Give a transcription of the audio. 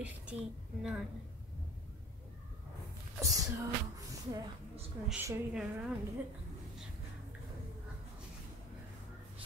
59. So yeah, I'm just gonna show you around it.